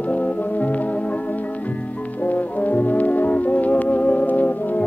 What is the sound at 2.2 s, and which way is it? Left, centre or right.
Brass instrument, left.